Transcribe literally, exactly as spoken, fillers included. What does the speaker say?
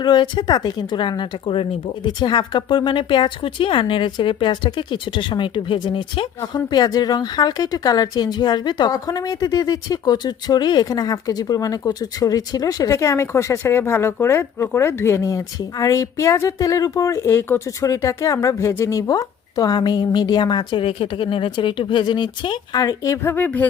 রয়েছে তাতে কিন্তু রান্নাটা করে নিব। দিচ্ছি হাফ কাপ পরিমাণে পেঁয়াজ কুচি আর নেড়ে চেড়ে পেঁয়াজটাকে কিছুটা সময় একটু ভেজে নিচ্ছি। যখন পেঁয়াজের রং হালকা একটু কালার চেঞ্জ হয়ে আসবে তখন আমি এতে দিয়ে দিচ্ছি কচুর ছড়ি। এখানে হাফ কেজি পরিমাণে কচুর ছড়ি ছিল, সেটাকে আমি খোসা ছাড়িয়ে ভালো করে করে ধুয়ে নিয়েছি। আর এই পেঁয়াজের তেলের উপর এই কচু ছড়িটাকে আমরা ভেজে নিব। তো আমি মিডিয়াম আঁচে রেখে এটাকে নেড়ে চেড়ে একটু ভেজে নিচ্ছি। আর এভাবে ভেজে